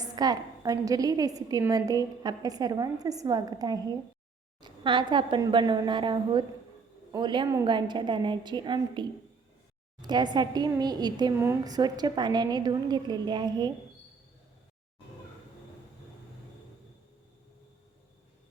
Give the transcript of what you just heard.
नमस्कार, अंजली रेसिपीमध्ये आपल्या सर्वांचं स्वागत आहे. आज आपण बनवणार आहोत ओल्या मुगांच्या दाण्याची आमटी. त्यासाठी मी इथे मूग स्वच्छ पाण्याने धुवून घेतलेले आहे.